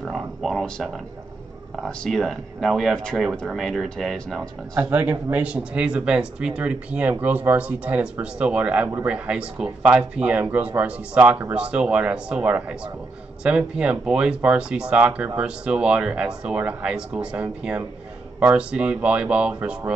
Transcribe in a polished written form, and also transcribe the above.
Around 107. See you then. Now we have Trey with the remainder of today's announcements. Athletic information, today's events, 3:30 p.m. girls varsity tennis versus Stillwater at Waterbury High School, 5 p.m. girls varsity soccer versus Stillwater at Stillwater High School, 7 p.m. boys varsity soccer versus Stillwater at Stillwater High School, 7 p.m. varsity volleyball versus Royal.